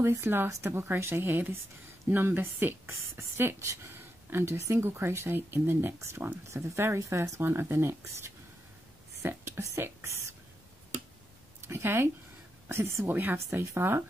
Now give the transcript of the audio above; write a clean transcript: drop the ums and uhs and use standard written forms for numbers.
This last double crochet here, this number 6 stitch, and do a single crochet in the next one. So the very first one of the next set of 6. Okay, so this is what we have so far.